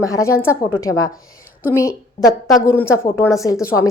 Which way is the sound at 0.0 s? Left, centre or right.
Centre.